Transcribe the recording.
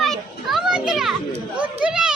ও বন্ধুরা, বন্ধুরা।